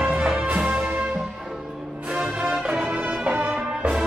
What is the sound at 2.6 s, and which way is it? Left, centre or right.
Music, centre.